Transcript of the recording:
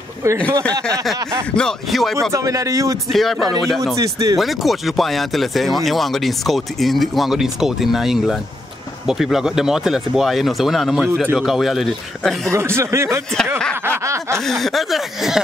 No, here I problem. Put some in the youth. Here I problem with that now. System. When the coach look on you and tell us, say, he want to go do scouting, he want to go do scouting in England. But people are got them all tell us, boy, you know, so we not no money for that because we already. Go show YouTube.